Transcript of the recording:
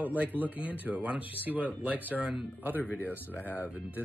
Like looking into it. Why don't you see what likes are on other videos that I have and